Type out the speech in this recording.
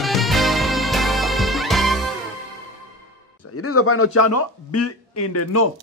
It is a final channel, be in the know.